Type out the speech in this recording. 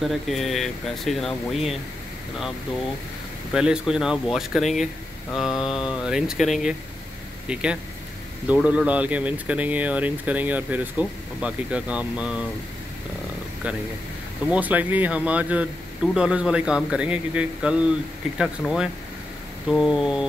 है कि पैसे जनाब वही हैं जनाब। दो तो पहले इसको जनाब वॉश करेंगे, रिंस करेंगे, ठीक है, $2 डाल के रिंस करेंगे और रिंस करेंगे और फिर इसको बाकी का काम करेंगे। तो मोस्ट लाइकली हम आज $2 वाला ही काम करेंगे क्योंकि कल ठीक ठाक स्नो है तो।